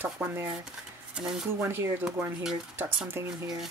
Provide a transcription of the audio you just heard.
Tuck one there, and then glue one here, glue one here, tuck something in here.